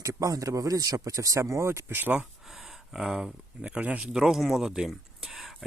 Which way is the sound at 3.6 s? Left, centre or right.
Right.